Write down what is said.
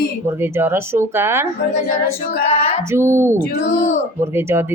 Borge jo hrosso ukar. Borge jo hrosso ukar. Ju. Ju. Borge jo.